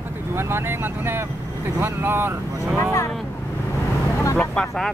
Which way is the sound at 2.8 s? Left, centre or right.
Left.